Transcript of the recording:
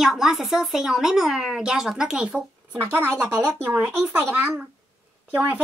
Ouais, c'est ça, ils ont même un gars, je vais te mettre l'info. C'est marqué dans de la palette. Ils ont un Instagram, puis ils ont un